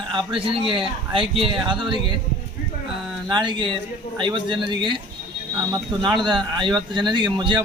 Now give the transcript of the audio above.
ಆಪರೇಷನ್ಗೆ ಆಯ್ಕೆ ಆದವರಿಗೆ ನಾಳೆಗೆ 50 ಜನರಿಗೆ ಮತ್ತು ನಾಳ್ದ 50 ಜನರಿಗೆ.